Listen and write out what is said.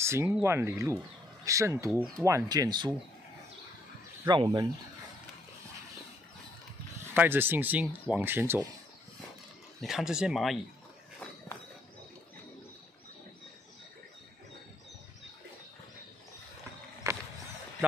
行万里路，胜读万卷书。让我们带着信心往前走。你看这些蚂蚁。